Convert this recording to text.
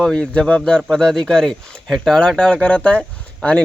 जबाबदार पदाधिकारी हे टाळाटाळ करत आहे आणि.